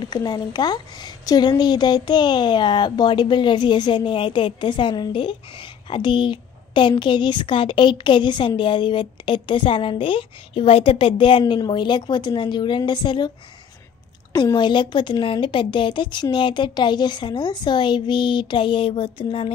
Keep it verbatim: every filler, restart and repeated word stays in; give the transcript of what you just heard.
అనుకున్నాను. ఇంకా చూడండి, ఇదైతే బాడీ బిల్డర్ చేసే నేనైతే ఎత్తేసానండి. అది టెన్ కేజీస్ కాదు, ఎయిట్ కేజీస్ అండి. అది ఎత్తేసానండి. ఇవైతే పెద్ద అండి, నేను మొయ్యలేకపోతున్నాను. చూడండి, అసలు నేను మొయ్యలేకపోతున్నాను అండి. పెద్ద అయితే, చిన్న అయితే ట్రై చేశాను. సో ఇవి ట్రై అయిపోతున్నాను.